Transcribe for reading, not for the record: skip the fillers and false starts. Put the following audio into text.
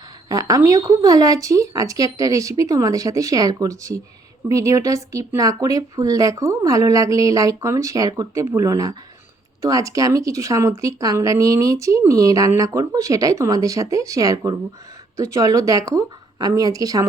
আমিও খুব ভালো আছি। আজকে একটা রেসিপি তোমাদের সাথে শেয়ার করছি। ভিডিওটা স্কিপ না করে ফুল দেখো, ভালো লাগলে like comment share করতে ভুলো না। তো আজকে আমি কিছু সামুদ্রিক কাঁকড়া নিয়ে নিয়েছি, নিয়ে রান্না করব, সেটাই তোমাদের সাথে শেয়ার করব। তো চলো দেখো, আমি আজকে।